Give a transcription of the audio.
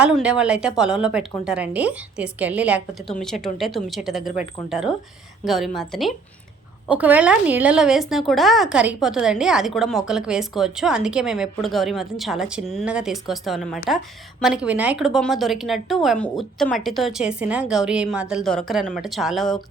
ఉండేవాళ్ళు అయితే పొలంలో పెట్టుకుంటారండి తీసుకెళ్ళి, లేకపోతే తుమ్మి చెట్టు ఉంటే తుమ్మి చెట్టు దగ్గర పెట్టుకుంటారు గౌరీమాతని. ఒకవేళ నీళ్ళలో వేసినా కూడా కరిగిపోతుందండి, అది కూడా మొక్కలకు వేసుకోవచ్చు. అందుకే మేము ఎప్పుడు గౌరీమాతని చాలా చిన్నగా తీసుకొస్తాం అనమాట. మనకి వినాయకుడు బొమ్మ దొరికినట్టు ఉత్త మట్టితో చేసిన గౌరీ మాతలు దొరకరనమాట. చాలా.